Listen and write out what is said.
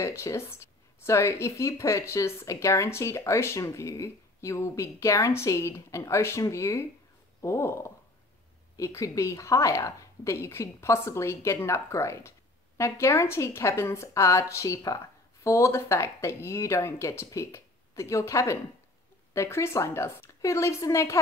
Purchased. So if you purchase a guaranteed ocean view, you will be guaranteed an ocean view, or it could be higher that you could possibly get an upgrade. Now, guaranteed cabins are cheaper for the fact that you don't get to pick your cabin. The cruise line does. Who lives in their cabin?